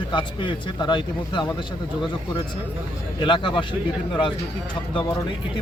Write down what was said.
কাজ পেয়েছে তারা ইতিমধ্যে আমাদের সাথে যোগাযোগ করেছে। এলাকাবাসী বিভিন্ন রাজনৈতিক ছদ্মবরণে।